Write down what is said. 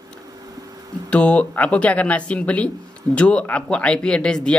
तो आपको क्या करना है, सिंपली जो आपको आईपी एड्रेस दिया।